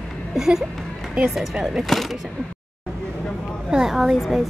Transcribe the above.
I guess that's probably birthdays or something. I feel like all these bays.